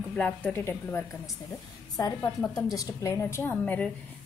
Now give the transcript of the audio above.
Black తోటి temple work అని ఇస్తాడు. శారీ పార్ట్ మొత్తం జస్ట్ ప్లెయిన్ వచ్చి ఆ.